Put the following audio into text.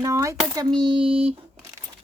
น้อยก็จะมี